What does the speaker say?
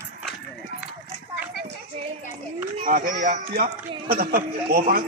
啊，可以啊，去啊，我防。